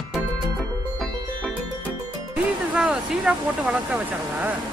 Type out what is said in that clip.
சீடாக போட்டு வளர்க்க வச்சாங்களா?